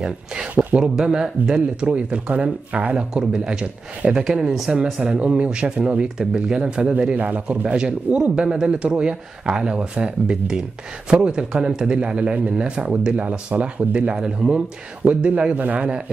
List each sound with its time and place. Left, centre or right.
0.0 s speech: centre
5.1 s speech: right
14.1 s speech: centre
15.0 s speech: right